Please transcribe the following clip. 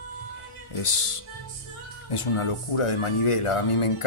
Es una locura de manivela. A mí me encanta.